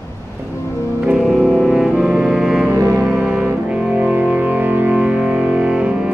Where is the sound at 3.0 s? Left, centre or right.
Centre.